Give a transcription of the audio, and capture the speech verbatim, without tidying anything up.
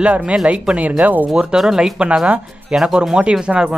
எல்லாருமே லைக் பண்ணிருங்க. ஒவ்வொருத்தரும் லைக் பண்ணாதான் எனக்கு ஒரு மோட்டிவேஷனாக இருக்கும்.